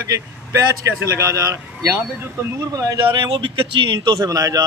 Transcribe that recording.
कि पैच कैसे लगा जा रहा है। यहाँ पे जो तंदूर बनाए जा रहे हैं वो भी कच्ची ईंटों से बनाए जा।